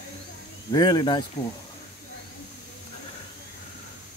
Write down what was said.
Really nice pool.